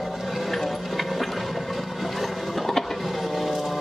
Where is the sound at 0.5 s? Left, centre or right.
Centre.